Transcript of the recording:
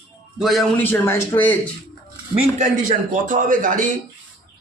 2019-এর Maestro age, mint condition. কথা হবে গাড়ি।